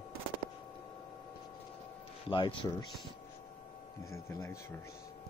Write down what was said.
Light source. This is the light source.